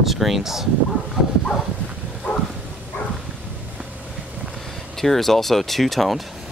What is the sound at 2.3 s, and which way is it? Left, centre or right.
Dog, left.